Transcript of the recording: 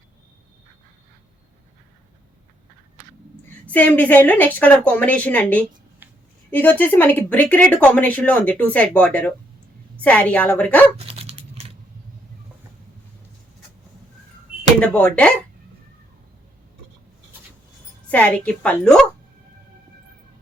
Same design లో next colour combination అండి. ఇది వచ్చేసి మనకి brick red combination లో ఉంది. Two side border, sari all over గా కింద బార్డర్, శారీకి పళ్ళు.